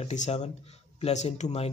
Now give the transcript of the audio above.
37 plus into minus.